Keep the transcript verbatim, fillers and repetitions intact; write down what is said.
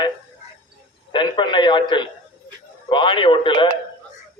தென்பெண்ணை ஆற்றில் வாணி ஓட்டுல.